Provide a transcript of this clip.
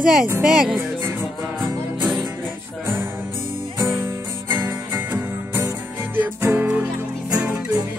Moisés, pega. E depois do culto ele